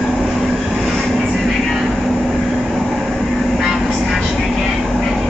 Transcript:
Következő megálló. Pápusztás megye.